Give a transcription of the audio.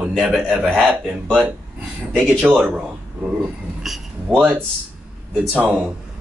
Never ever happen, but they get your order wrong. What's the tone?